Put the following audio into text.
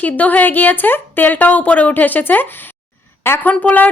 সিদ্ধ হয়ে গিয়েছে, তেলটাও উপরে উঠে এসেছে। এখন পোলাওয়ের